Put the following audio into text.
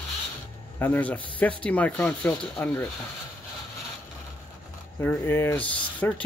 And there's a 50 micron filter under it. There is 13.